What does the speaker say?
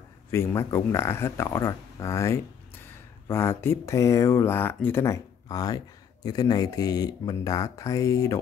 Viền mắt cũng đã hết đỏ rồi. Đấy. Và tiếp theo là như thế này. Đấy. Như thế này thì mình đã thay đổi.